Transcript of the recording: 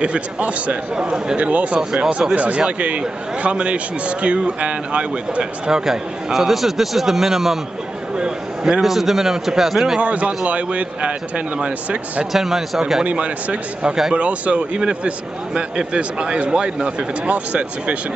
If it's offset, it'll also fail. So this is like a combination skew and eye width test. Okay. So this is the minimum. This is the minimum to pass. Minimum horizontal eye width at 10 to the minus 6. At 10 minus, okay. And 1e minus 6. Okay. But also, even if this eye is wide enough, if it's offset sufficient,